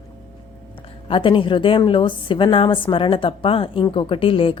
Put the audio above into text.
అతని హృదయంలో శివనామ స్మరణ తప్ప ఇంకొకటి లేక.